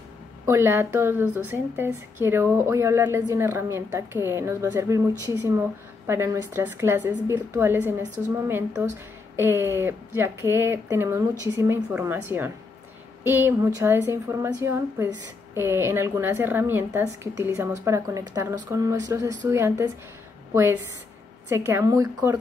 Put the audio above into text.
Hola a todos los docentes, quiero hoy hablarles de una herramienta que nos va a servir muchísimo para nuestras clases virtuales en estos momentos, ya que tenemos muchísima información y mucha de esa información, pues en algunas herramientas que utilizamos para conectarnos con nuestros estudiantes, pues se queda muy corto.